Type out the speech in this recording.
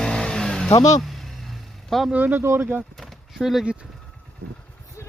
Tamam. Tamam, öne doğru gel. Şöyle git.